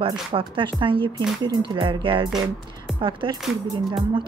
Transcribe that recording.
Barış Baktaş'tan yepyeni görüntüler geldi. Baktaş birbirinden.